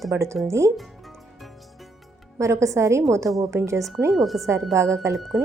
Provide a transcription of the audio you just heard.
పడుతుంది. మరొకసారి మూత ఓపెన్ చేసుకుని ఒకసారి బాగా కలుపుకుని.